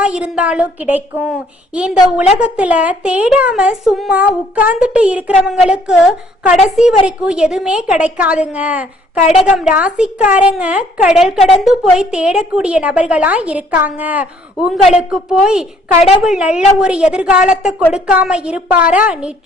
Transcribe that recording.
இருந்தாலும் கிடைக்கும். இந்த உலகத்துல தேடாம சும்மா உட்கார்ந்துட்டு இருக்கிறவங்களுக்கு கடைசி வரைக்கும் எதுவுமே கிடைக்காதுங்க. கடகம் ராசிக்காரங்க கடல் கடந்து போய் தேடக்கூடிய நபர்களா இருக்காங்க. உங்களுக்கு போய் கடவுள் நல்ல ஒரு எதிர்காலத்தை கொடுக்காம இருப்பாரா?